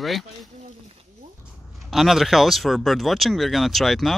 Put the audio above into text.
Another house for bird watching, we're gonna try it now.